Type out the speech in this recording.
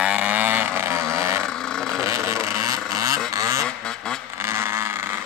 I turned it off.